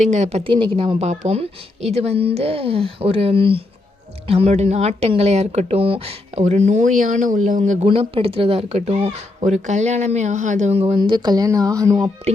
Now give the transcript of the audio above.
அப்படிங்கிறத பற்றி இன்றைக்கி நாம் பார்ப்போம். இது வந்து ஒரு நம்மளோட நாட்டங்களையாக இருக்கட்டும், ஒரு நோயான உள்ளவங்க குணப்படுத்துகிறதா இருக்கட்டும், ஒரு கல்யாணமே ஆகாதவங்க வந்து கல்யாணம் ஆகணும்.